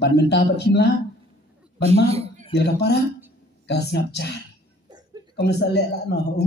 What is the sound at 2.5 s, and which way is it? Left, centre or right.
A woman's voice, left.